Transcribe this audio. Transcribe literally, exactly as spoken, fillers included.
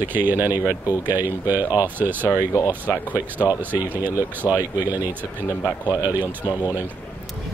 The key in any red ball game, but after Surrey got off to that quick start this evening, it looks like we're going to need to pin them back quite early on tomorrow morning.